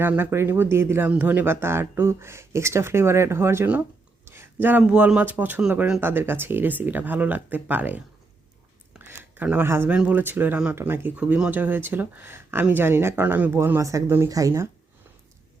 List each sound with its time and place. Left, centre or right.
0.2 s speech: right
4.3 s a sound: right
4.8 s speech: centre
9.0 s a sound: right
9.6 s speech: right
9.9 s speech: centre
11.2 s speech: centre
13.7 s speech: right